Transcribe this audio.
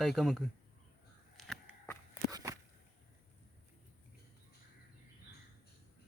നമുക്ക്.